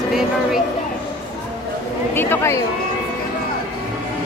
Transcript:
Beverly. Dito kayo.